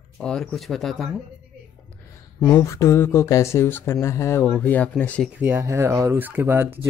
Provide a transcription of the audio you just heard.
और कुछ बताता हूँ, मूव टूल को कैसे यूज़ करना है वो भी आपने सीख लिया है। और उसके बाद जो